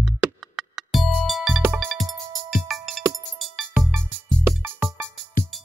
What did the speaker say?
(no speech)